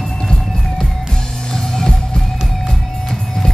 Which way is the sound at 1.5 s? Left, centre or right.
Centre.